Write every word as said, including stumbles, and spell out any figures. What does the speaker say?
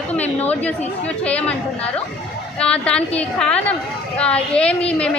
మేము notice issue చేయమంటున్నారు. దానికి కారణం ఏమి, మేము.